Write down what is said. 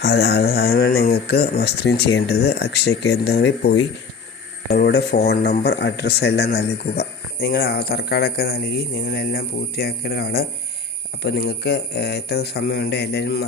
അതാണ് നിങ്ങൾക്ക് മസ്റ്ററിങ് ചെയ്യേണ്ടത്. അക്ഷയ കേന്ദ്രങ്ങളിൽ പോയി അവരുടെ phone number, address എല്ലാം നൽകുക. നിങ്ങൾ ആധാർ കാർഡൊക്കെ നൽകി നിങ്ങളെല്ലാം പൂർത്തിയാക്കേണ്ടതാണ്. അപ്പോൾ നിങ്ങൾക്ക് എത്ര സമയമുണ്ട് എല്ലാവരും.